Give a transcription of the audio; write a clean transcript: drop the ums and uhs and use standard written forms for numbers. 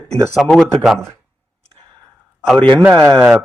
இந்த சமூகத்துக்கானது. அவர் என்ன